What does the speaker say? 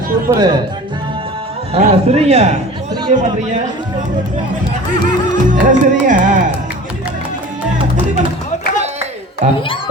Super. சிரிங்க, சிரிக்க மாட்டீங்க, என்ன சிரிங்க?